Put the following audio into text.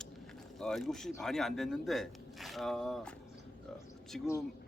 7시 반이 안 됐는데 지금.